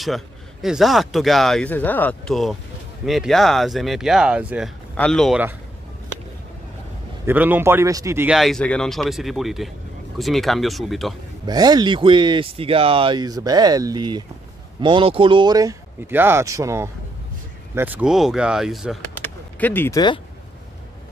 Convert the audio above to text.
Esatto, guys, esatto. Mi piace, mi piace. Allora, vi prendo un po' di vestiti, guys, che non ho vestiti puliti. Così mi cambio subito. Belli questi, guys, belli. Monocolore, mi piacciono. Let's go, guys. Che dite?